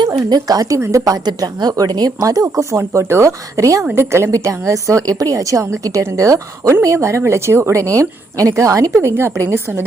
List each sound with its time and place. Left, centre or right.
0.3 s a woman's voice: right
0.8 s a woman's voice: right
2.2 s a woman's voice: right
2.7 s a woman's voice: right